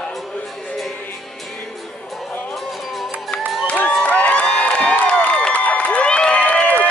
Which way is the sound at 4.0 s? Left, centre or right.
Left.